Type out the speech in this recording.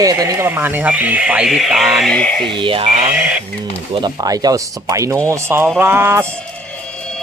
ตัวนี้ก็ประมาณนี้ครับ มีไฟที่ตา มีเสียง ตัวต่อไปเจ้าสไปโนซอรัส